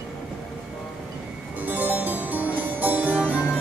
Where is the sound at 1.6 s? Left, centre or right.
Right.